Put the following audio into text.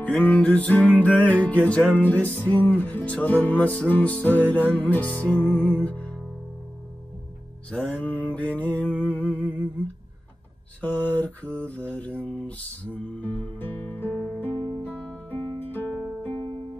Gündüzümde gecemdesin, çalınmasın söylenmesin. Sen benim şarkılarımsın.